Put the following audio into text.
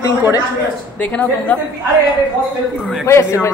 করে দেখে নাও তোমরা। হয়ে এসছে।